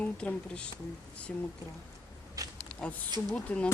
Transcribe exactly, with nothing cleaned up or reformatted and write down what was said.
Утром прийшли, в сім утра. А з суботи на.